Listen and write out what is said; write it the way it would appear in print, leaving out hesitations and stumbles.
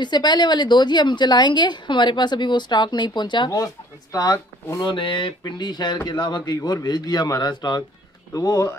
इससे पहले वाले दो जी हम चलाएंगे, हमारे पास अभी वो स्टॉक नहीं पहुंचा। वो स्टॉक उन्होंने पिंडी शहर के अलावा कहीं और भेज दिया हमारा स्टॉक, तो वो।